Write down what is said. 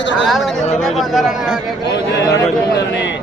9,000 ரூபாய்.